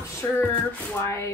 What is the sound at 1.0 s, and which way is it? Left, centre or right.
Speech, left.